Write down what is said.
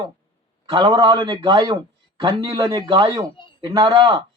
కలవరాలనే గాయం, కన్నీళ్ళనే గాయం. విన్నారా?